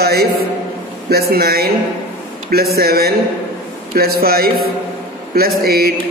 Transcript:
5 plus 9 plus 7 plus 5 plus 8.